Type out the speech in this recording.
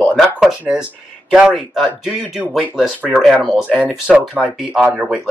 And that question is, Gary, do you do wait lists for your animals? And if so, can I be on your wait list?